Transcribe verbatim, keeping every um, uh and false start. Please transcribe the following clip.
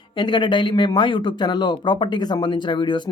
ఎందుకంటే డైలీ మేము మా యూట్యూబ్ ఛానల్లో ప్రాపర్టీకి సంబంధించిన వీడియోస్ని.